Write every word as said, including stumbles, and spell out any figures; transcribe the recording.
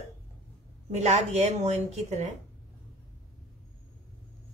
मिला दिया है मोयन की तरह।